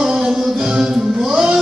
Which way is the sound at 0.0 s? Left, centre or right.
Centre.